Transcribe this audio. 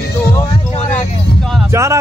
चार।